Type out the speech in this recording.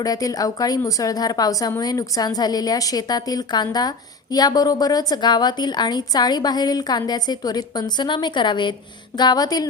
आठवड्यातील अवकाळी मुसळधार पावसामुळे नुकसान झालेल्या शेतातील कांदा याबरोबरच गावातील आणि चाळीबाहेरील कांद्याचे त्वरित पंचनामे करावेत. गावातील.